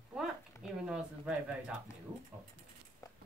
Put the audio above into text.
Black, even though this is very, very dark blue. But